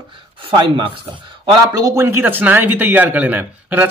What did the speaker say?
5 marks का। और आप लोगों को इनकी रचनाएं भी तैयार कर लेना है।